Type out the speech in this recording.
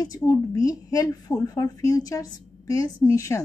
Which would be helpful for future space mission.